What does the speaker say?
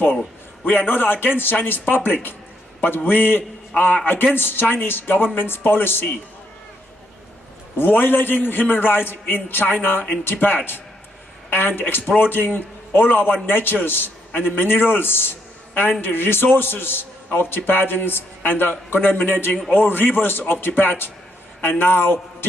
We are not against Chinese public, but we are against Chinese government's policy, violating human rights in China and Tibet, and exploiting all our natures and the minerals and resources of Tibetans and contaminating all rivers of Tibet. And now.